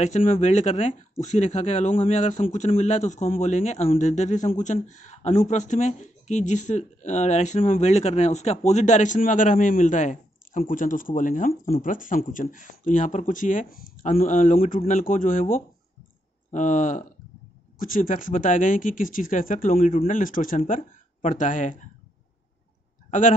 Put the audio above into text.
Direction में weld कर रहे हैं उसी रेखा के अलोंग हमें अगर संकुचन मिल रहा है तो उसको हम बोलेंगे अनुदैर्ध्य संकुचन। अनुप्रस्थ में कि जिस डायरेक्शन में हम वेल्ड कर रहे हैं उसके अपोजिट डायरेक्शन में अगर हमें मिल रहा है संकुचन तो उसको बोलेंगे हम अनुप्रस्थ संकुचन। तो यहाँ पर कुछ ये है लॉन्गिट्यूडनल को जो है वो कुछ इफेक्ट्स बताए गए हैं कि किस चीज़ का effect longitudinal distortion पर पड़ता है। अगर।